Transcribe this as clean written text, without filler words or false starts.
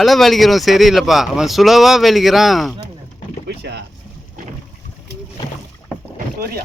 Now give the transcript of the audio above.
வலை வலிக்கிறோம் சரியில்லைப்பா, அவன் சுலவாக வலிக்கிறான். போயிடுச்சா?